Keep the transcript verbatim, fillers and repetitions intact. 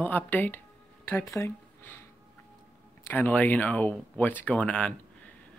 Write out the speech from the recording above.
Update type thing. Kind of let you know what's going on.